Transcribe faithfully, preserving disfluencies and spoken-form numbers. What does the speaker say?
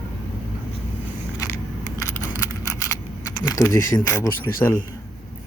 Ito, G Centavos Rizal.